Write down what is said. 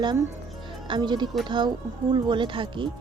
আমি যদি কোথাও ভুল বলে থাকি।